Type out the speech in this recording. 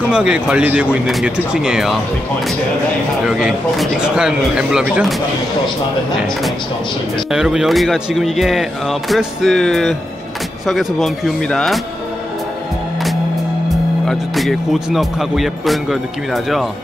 깔끔하게 관리되고 있는 게 특징이에요. 여기 익숙한 엠블럼이죠? 네. 자, 여러분, 여기가 지금 이게 프레스석에서 본 view입니다. 아주 되게 고즈넉하고 예쁜 그런 느낌이 나죠?